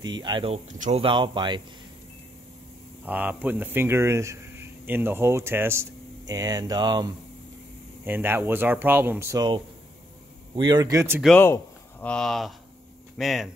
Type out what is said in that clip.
The idle control valve by putting the finger in the hole test, and that was our problem. So we are good to go. Man.